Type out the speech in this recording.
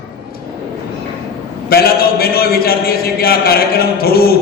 પહેલાં તો બહેનો વિચારતી હશે કે આ કાર્યક્રમ થોડું.